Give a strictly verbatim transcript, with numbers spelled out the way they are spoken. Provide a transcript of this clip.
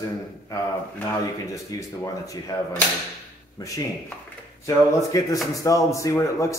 And uh, now you can just use the one that you have on your machine. So let's get this installed and see what it looks